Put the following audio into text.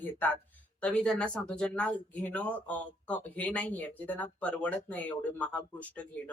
घेतात. तर मी त्यांना सांगतो, ज्यांना घेणं हे नाहीये, म्हणजे त्यांना परवडत नाही एवढे महाग गोष्ट घेणं.